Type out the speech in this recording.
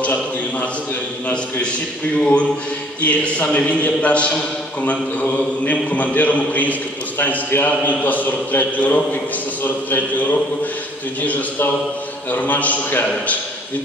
Спочатку юнацькою сіткою ОУН, і саме він є першим головним командиром Української повстанської армії до 43-го року, і після 43-го року тоді вже став Роман Шухевич.